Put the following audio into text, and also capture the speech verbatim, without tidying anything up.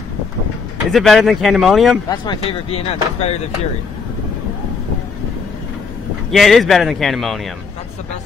Is it better than Candymonium? That's my favorite B and M. That's better than Fury. Yeah, it is better than Candymonium. That's the best.